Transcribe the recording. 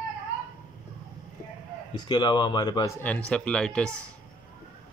इसके अलावा हमारे पास एनसेफलाइटिस।